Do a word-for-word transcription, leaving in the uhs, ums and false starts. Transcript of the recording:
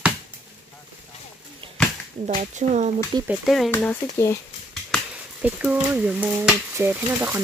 Đó cho một tí bé tê nó sẽ chè bé cứ vừa mua chè thế nào đó.